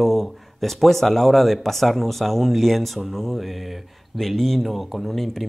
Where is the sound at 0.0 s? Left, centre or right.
Centre.